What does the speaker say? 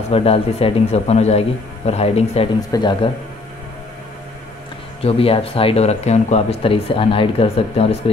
Password डालती settings open हो जाएगी और हाइडिंग सेटिंग्स पे जाकर जो भी ऐप्स हाइड हो रखे हैं उनको आप इस तरीके से अनहाइड कर सकते हैं और इसको।